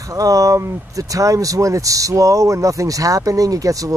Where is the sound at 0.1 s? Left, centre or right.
Right.